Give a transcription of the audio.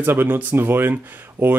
Benutzen wollen. Und